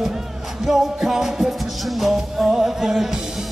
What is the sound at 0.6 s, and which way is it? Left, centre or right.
Music, centre.